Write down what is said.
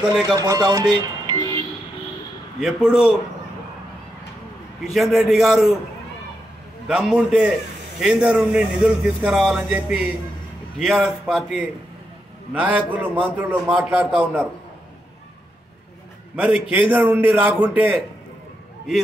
లేకపోతా ఉంది. ఎప్పుడు కిషన్ రెడ్డి గారు దమ్ముంటే కేంద్రం నుండి నిధులు తీసుకురావాలని చెప్పి టీఆర్ఎస్ పార్టీ నాయకులు, మంత్రులు మాట్లాడుతూ ఉన్నారు. మరి కేంద్రం నుండి రాకుంటే ఈ